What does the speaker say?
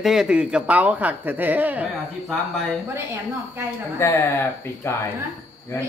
เท่ถือกระเป๋าคักแท้ ใบ 53 ใบ บ่ได้แอบนอกใจหรอ ตั้งแต่ปีกาย เงิน